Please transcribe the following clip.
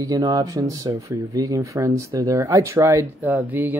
Vegan options, so for your vegan friends, they're there. I tried vegan.